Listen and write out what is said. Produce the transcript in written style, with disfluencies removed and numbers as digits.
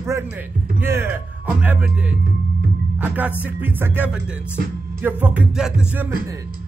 Pregnant. Yeah, I'm evident. I got sick beats like evidence. Your fucking death is imminent.